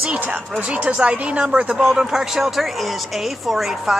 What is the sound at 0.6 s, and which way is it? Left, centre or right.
Speech, right.